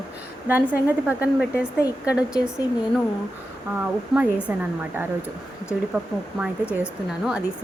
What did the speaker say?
దాని సంగతి పక్కన పెట్టేస్తే ఇక్కడ వచ్చేసి నేను ఉప్మా చేశాను అనమాట. ఆ రోజు జీడిపప్పు ఉప్మా అయితే చేస్తున్నాను. అది.